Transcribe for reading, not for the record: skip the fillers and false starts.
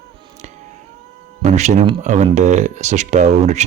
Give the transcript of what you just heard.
മനുഷ്യനും അവന്റെ സൃഷ്ടാവും.